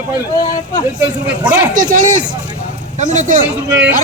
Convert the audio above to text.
42 रुपये. 47. कमी नको.